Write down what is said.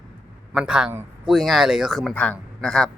มันพังพูดง่ายๆเลยก็คือมันพังนะครับ